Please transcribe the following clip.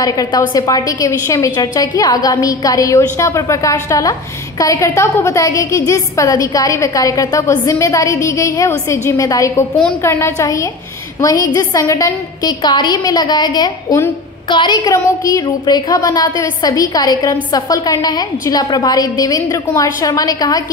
कार्यकर्ताओं से पार्टी के विषय में चर्चा की, आगामी कार्य योजना पर प्रकाश डाला। कार्यकर्ताओं को बताया गया कि जिस पदाधिकारी व कार्यकर्ता को जिम्मेदारी दी गई है उसे जिम्मेदारी को पूर्ण करना चाहिए। वहीं जिस संगठन के कार्य में लगाए गए उन कार्यक्रमों की रूपरेखा बनाते हुए सभी कार्यक्रम सफल करना है। जिला प्रभारी देवेंद्र कुमार शर्मा ने कहा कि।